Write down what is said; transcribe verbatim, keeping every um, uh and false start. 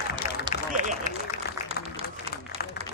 Yeah, yeah.